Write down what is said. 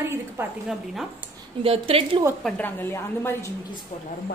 இதுக்கு பார்த்தீங்க அப்படின்னா இந்த த்ரெட்ல ஒர்க் பண்ணுறாங்க இல்லையா, அந்த மாதிரி ஜிமிக்கிஸ் போடலாம். ரொம்ப.